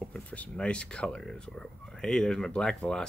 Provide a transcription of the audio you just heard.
Hoping for some nice colors. Hey, there's my black Velocity.